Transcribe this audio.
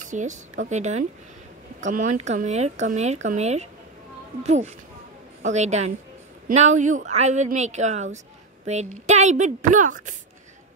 Yes. Okay, done. Come on, come here, come here, come here. Poof. Okay, done. Now I will make your house with diamond blocks.